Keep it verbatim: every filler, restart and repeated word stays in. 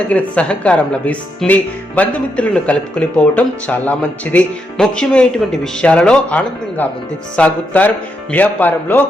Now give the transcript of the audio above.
తగిన సహకారం లభిస్తుంది. బంధుమిత్రులను కలుపుకుని పోవటం చాలా మంచిది. ముఖ్యమైనటువంటి విషయాలలో ఆనందంగా ముందుకు సాగుతారు. వ్యాపారంలో.